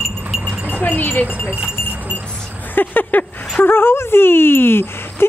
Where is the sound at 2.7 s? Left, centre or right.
Left.